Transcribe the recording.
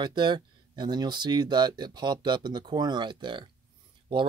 Right there, and then you'll see that it popped up in the corner right there. Well,